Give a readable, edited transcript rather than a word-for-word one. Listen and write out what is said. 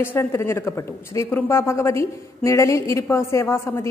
ഈശ്വരൻ തിരഞ്ഞെടുക്കപ്പെട്ടു. ശ്രീ കുറുമ്പ ഭഗവതി നിഴലിൽ ഇരിപ്പ് സേവാ സമിതി.